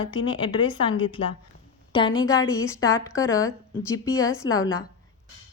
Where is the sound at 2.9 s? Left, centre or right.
Centre.